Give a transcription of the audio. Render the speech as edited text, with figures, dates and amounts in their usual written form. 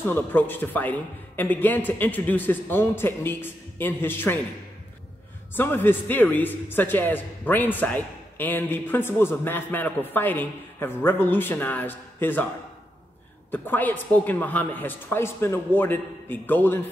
Approach to fighting and began to introduce his own techniques in his training. Some of his theories, such as brain sight and the principles of mathematical fighting, have revolutionized his art. The quiet-spoken Muhammad has twice been awarded the Golden